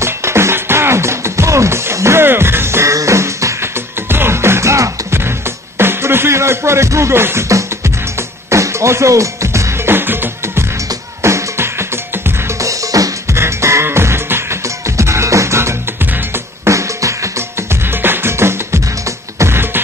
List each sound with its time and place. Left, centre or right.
0.0 s music: right
4.1 s music: right
12.5 s music: right
13.3 s music: right
18.0 s music: right